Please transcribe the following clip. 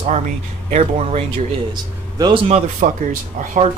Army Airborne Ranger is. Those motherfuckers are hardcore.